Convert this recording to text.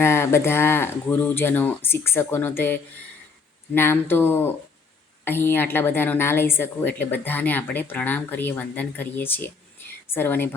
બધા ગુરુજનો, શિક્ષકોનો તે નામ તો અહીં આટલા બધાનો ના લઈ શકું, એટલે બધાને આપણે પ્રણામ કરીએ, વંદન કરીએ છીએ સર્વને.